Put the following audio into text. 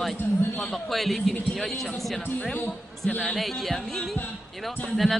Kwamba kweli hiki ni kinywaji cha msichana mrembo, msichana anayejiamini, na.